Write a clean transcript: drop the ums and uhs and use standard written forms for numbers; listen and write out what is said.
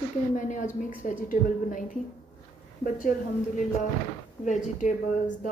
चुके हैं। मैंने आज मिक्स वेजिटेबल बनाई थी। बच्चे अल्हम्दुलिल्लाह वेजिटेबल्स।